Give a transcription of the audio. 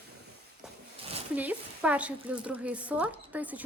Фліс, перший плюс другий сорт,